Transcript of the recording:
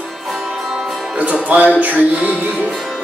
It's a pine tree.